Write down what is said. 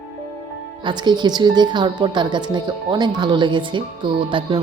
আজকে খিচুড়ি দিয়ে খাওয়ার পর তার কাছে নাকি অনেক ভালো লেগেছে। তো তাকমিমের।